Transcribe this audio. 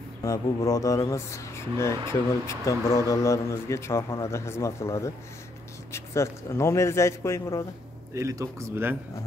Mana bu birodarimiz shunday cho'milib chiqqan birodarlarimizga choyxonada xizmat qiladi. Chiqsa nomeringizni aytib qo'ying, birodar. 59 bilan.